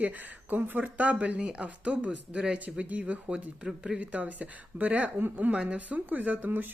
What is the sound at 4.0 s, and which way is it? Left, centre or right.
Speech, right.